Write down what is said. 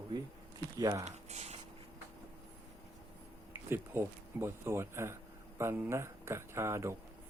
vidhiyā. 16 บทสวดอปัณณกชาดก